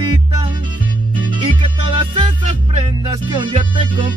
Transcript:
Y que todas esas prendas que un día te compré.